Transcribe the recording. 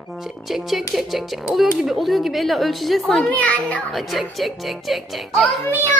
Çek çek çek çek çek çek. Oluyor gibi, oluyor gibi Ela, ölçeceğiz sanki. Olmuyor anne. Ay, çek çek çek çek çek. Olmuyor.